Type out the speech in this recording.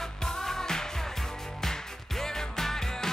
Everybody.